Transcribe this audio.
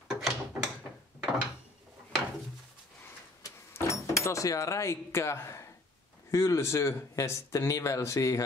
Tosiaan räikkä, hylsy ja sitten nivel siihen.